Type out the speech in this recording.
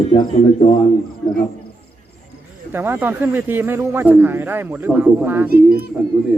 ยักษ์ธนจรนะครับ แต่ว่าตอนขึ้นเวทีไม่รู้ว่าจะถ่ายได้หมดหรือเปล่า ท่านสุพรรณศรีท่านสุเน